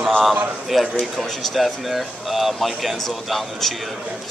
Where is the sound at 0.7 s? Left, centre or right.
Centre.